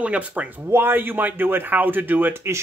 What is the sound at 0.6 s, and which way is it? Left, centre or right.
A man's voice, right.